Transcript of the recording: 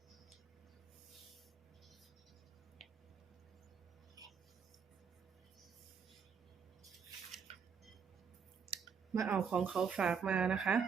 มาเอาของเขาฝากมานะคะ